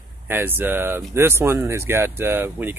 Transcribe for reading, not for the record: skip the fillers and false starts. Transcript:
Has this one has got, when you